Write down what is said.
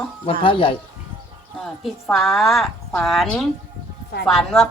วันพระใหญ่ พี่ฟ้าขวัญ ฝันว่า